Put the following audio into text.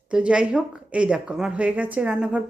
তো যাই হোক, এই দেখো আমার হয়ে গেছে রান্নাঘর।